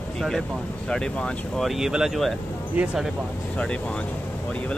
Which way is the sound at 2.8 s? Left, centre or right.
Right.